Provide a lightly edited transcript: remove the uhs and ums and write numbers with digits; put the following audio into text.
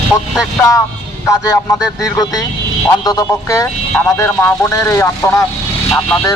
প্রত্যেকটা কাজে আপনাদের ধীরগতি, অন্ততপক্ষে আমাদের মা বোনের এই আর্তনাদ আপনাদের।